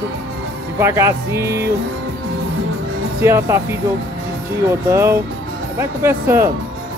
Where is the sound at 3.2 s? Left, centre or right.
Centre.